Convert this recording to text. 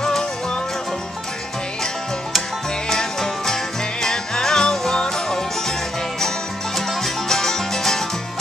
I wanna hold your hand, hold your hand, hold your hand. I wanna hold your hand.